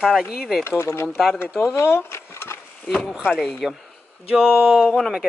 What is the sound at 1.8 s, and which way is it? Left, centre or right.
Speech, left.